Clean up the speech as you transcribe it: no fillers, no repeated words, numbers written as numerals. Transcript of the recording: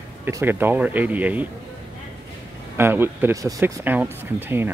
It's like $1.88, but it's a 6-ounce container.